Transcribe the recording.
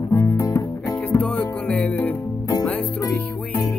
Aquí estoy con el maestro Bijuil.